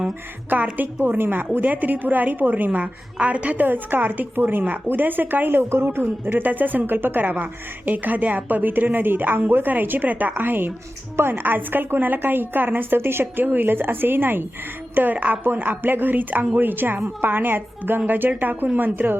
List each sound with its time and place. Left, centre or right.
0.5 s a woman's voice: right
3.7 s a woman's voice: right
5.5 s a woman's voice: right